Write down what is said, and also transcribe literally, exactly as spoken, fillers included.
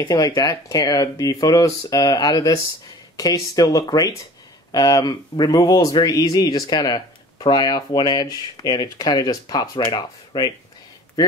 Anything like that. Can, uh, the photos uh, out of this case still look great. Um, removal is very easy. You just kinda pry off one edge and it kinda just pops right off, right? Very